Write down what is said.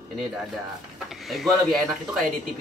Ini udah ada. Tapi gue lebih enak itu kayak di TV.